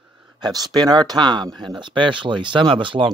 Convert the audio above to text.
have spent our time, and especially some of us long.